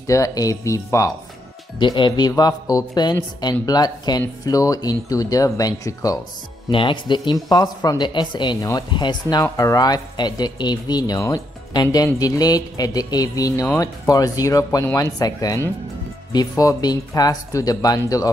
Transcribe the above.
The AV valve. The AV valve opens and blood can flow into the ventricles. Next, the impulse from the SA node has now arrived at the AV node and then delayed at the AV node for 0.1 second before being passed to the bundle of